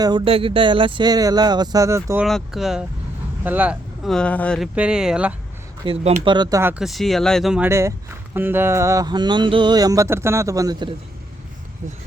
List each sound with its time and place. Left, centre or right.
0.0 s speech: centre
2.2 s speech: centre
5.8 s speech: right